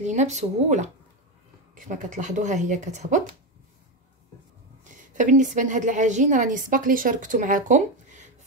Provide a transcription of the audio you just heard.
لينا بسهولة. كيف ما كتلاحظوا ها هي كتهبط. فبالنسبه لهاد العجين راني سبق لي شاركته معكم.